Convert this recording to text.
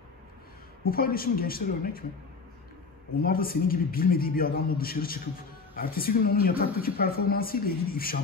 Bu paylaşım gençlere örnek mi? Onlar da senin gibi bilmediği bir adamla dışarı çıkıp ertesi gün onun yataktaki performansıyla ilgili ifşa.